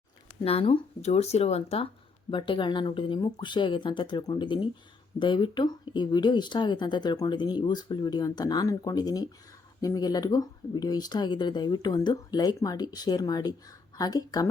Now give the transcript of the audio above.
ನಾನು ಜೋಡಿಸಿರುವಂಥ ಬಟ್ಟೆಗಳನ್ನ ನೋಡಿದ್ದೀನಿ, ನಿಮಗೆ ಖುಷಿ ಆಗೈತೆ ಅಂತ ತಿಳ್ಕೊಂಡಿದ್ದೀನಿ. ದಯವಿಟ್ಟು ಈ ವಿಡಿಯೋ ಇಷ್ಟ ಆಗೈತೆ ಅಂತ ತಿಳ್ಕೊಂಡಿದ್ದೀನಿ. ಯೂಸ್ಫುಲ್ ವಿಡಿಯೋ ಅಂತ ನಾನು ಅಂದ್ಕೊಂಡಿದ್ದೀನಿ. ನಿಮಗೆಲ್ಲರಿಗೂ ವಿಡಿಯೋ ಇಷ್ಟ ಆಗಿದ್ದರೆ ದಯವಿಟ್ಟು ಒಂದು ಲೈಕ್ ಮಾಡಿ, ಶೇರ್ ಮಾಡಿ, ಹಾಗೆ ಕಮೆಂಟ್.